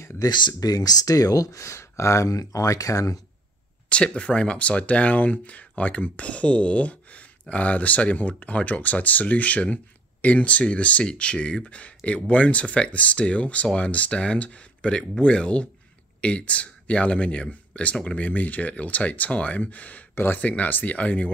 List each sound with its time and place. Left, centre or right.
0.2 s speech: left
1.6 s speech: left
3.9 s speech: centre